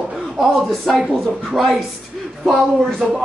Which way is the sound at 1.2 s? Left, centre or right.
Centre.